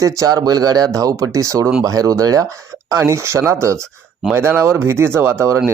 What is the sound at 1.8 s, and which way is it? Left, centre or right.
Speech, right.